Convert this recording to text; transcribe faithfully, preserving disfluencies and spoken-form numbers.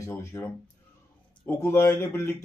Çalışıyorum. Okul aile birlikte.